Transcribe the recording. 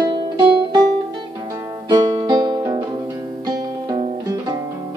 (no speech)